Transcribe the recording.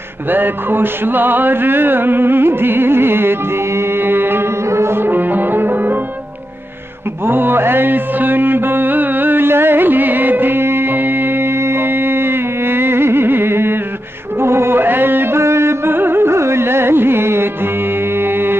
Ve kuşların dilidir. Bu el sünbül elidir, bu el bülbül elidir.